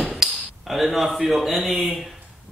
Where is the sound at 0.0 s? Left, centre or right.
Centre.